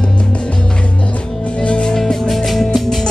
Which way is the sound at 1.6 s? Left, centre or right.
Left.